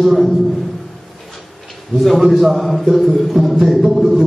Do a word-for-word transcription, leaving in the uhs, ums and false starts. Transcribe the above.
Nous avons déjà quelques comités, beaucoup de.